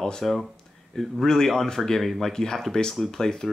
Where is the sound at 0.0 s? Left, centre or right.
Centre.